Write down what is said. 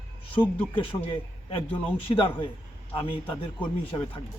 সুখ দুঃখের সঙ্গে একজন অংশীদার হয়ে আমি তাদের কর্মী হিসাবে থাকব।